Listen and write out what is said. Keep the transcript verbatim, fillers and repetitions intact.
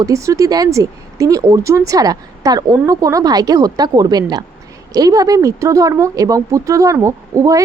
প্রতিশ্রুতি দেন যে তিনি অর্জুন ছাড়া তার অন্য কোনো ভাইকে হত্যা করবেন না। এইভাবে মিত্রধর্ম এবং পুত্রধর্ম উভয়ের।